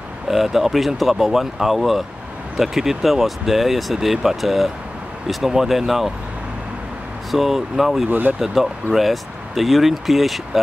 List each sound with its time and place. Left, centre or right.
0.3 s speech: centre
7.2 s speech: centre
8.1 s speech: right
8.4 s speech: centre